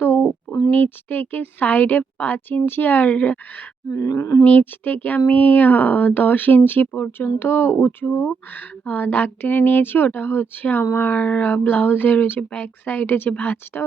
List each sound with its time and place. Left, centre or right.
0.0 s a sound: left
0.7 s speech: left
3.8 s wild animals: left
4.4 s speech: left
8.9 s speech: left
12.4 s speech: left
12.8 s speech: left